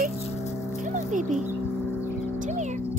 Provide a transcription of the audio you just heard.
Come on, baby. Come here.